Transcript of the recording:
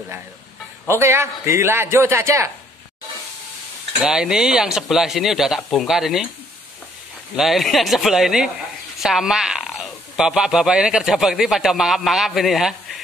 Oke ya, dilanjut saja. Nah, ini yang sebelah sini udah tak bongkar ini. Nah, ini yang sebelah ini sama bapak-bapak ini kerja bakti pada mangap-mangap ini ya.